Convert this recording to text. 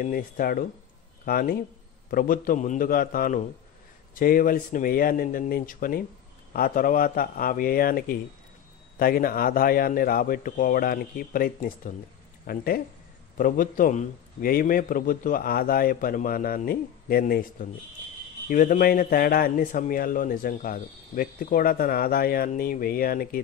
నిర్ణయిస్తాడు. కానీ ప్రభుత్వం ముందుగా తాను చేయవలసిన వ్యయాన్ని నిర్ణయించుకొని ఆ తర్వాత ఆ వ్యయానికి తగిన ఆదాయాన్ని రాబట్టుకోవడానికి ప్రయత్నిస్తుంది. అంటే ప్రభుత్వం వ్యయమే ప్రభుత్వ ఆదాయ పరిమాణాన్ని నిర్ణయిస్తుంది. ఈ విధమైన తేడా అన్ని సమయాల్లో నిజం కాదు. వ్యక్తి కూడా తన ఆదాయాన్ని వ్యయానికి